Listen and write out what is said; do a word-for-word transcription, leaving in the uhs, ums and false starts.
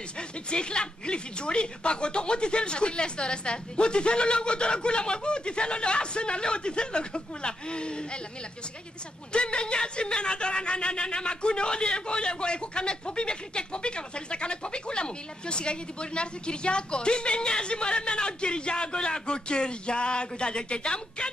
Τσίχλα, γλυφιτζούρι, παγωτό, ό,τι θέλεις, Μα τι λες τώρα, Στάθη; Ό,τι θέλω λέω εγώ τώρα, κούλα μου, εγώ ό,τι θέλω λέω, άσε να λέω ό,τι θέλω, εγώ, κούλα. Έλα, μίλα πιο σιγά γιατί σ' ακούνε. Τι με νοιάζει εμένα τώρα να, να, να, να μ' ακούνε όλοι, εγώ, εγώ, εγώ κάνω εκπομπή μέχρι και εκπομπή κάνω. Θέλεις να κάνω εκπομπή, κούλα μου; Μίλα πιο σιγά γιατί μπορεί να έρθει ο Κυριάκος. Τι με νοιάζει μωρέ εμένα ο Κυριάκος, ακού Κυριάκος, τα λέω και μου.